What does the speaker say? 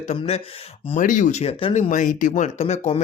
તમને મળ્યું છે તેની માહિતી પણ તમે કોમેન્ટ.